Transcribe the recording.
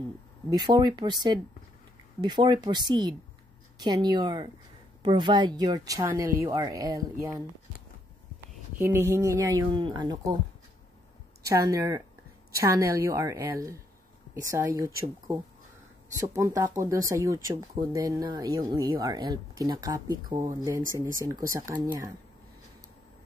Before we proceed, can you provide your channel URL? Yan. Hinihingi niya yung ano ko, channel URL sa YouTube ko. So, punta ako doon sa YouTube ko, then yung URL, kinakopy ko, then sinisend ko sa kanya.